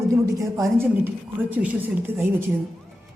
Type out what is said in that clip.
ബുദ്ധിമുട്ടിക്കാതെ 15 മിനിറ്റിൽ കുറച്ച് വിഷ്വൽസ് എടുത്ത് കൈവച്ചിരുന്നു.